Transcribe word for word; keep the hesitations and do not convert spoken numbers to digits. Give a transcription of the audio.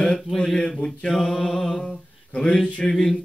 Твоє буття, кличе він.